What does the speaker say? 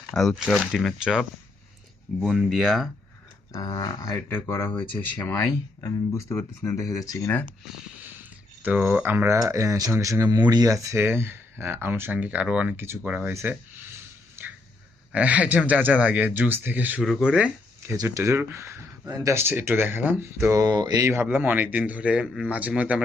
আলুর চপ, ডিমের চপ, বুন্দিয়া, আরেকটা করা হয়েছে সেমাই, আমি বুঝতে পারতেছি না দেখা যাচ্ছে কিনা। তো আমরা সঙ্গে সঙ্গে মুড়ি আছে, আনুষঙ্গিক আরও অনেক কিছু করা হয়েছে। আইটেম যা যা লাগে, জুস থেকে শুরু করে খেজুর টেজুর, জাস্ট একটু দেখালাম। তো এই ভাবলাম অনেকদিন ধরে মাঝে মধ্যে আমরা।